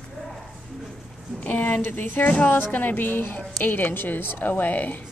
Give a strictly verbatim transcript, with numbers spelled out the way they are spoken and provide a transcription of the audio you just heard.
And the TheraToll is going to be eight inches away.